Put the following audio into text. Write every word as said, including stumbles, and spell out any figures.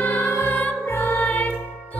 Hôm nay.